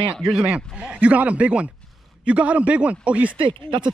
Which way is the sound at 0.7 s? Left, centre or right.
Right.